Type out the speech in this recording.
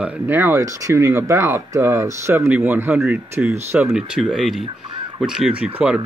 Now it's tuning about 7100 to 7280, which gives you quite a